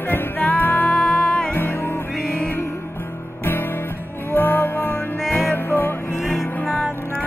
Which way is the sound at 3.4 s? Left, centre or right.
Left.